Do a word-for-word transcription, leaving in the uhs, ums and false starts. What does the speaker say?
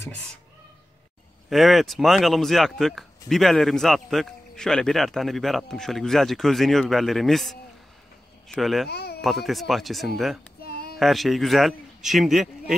Evet, mangalımızı yaktık. Biberlerimizi attık. Şöyle birer tane biber attım. Şöyle güzelce közleniyor biberlerimiz. Şöyle patates bahçesinde. Her şey güzel. Şimdi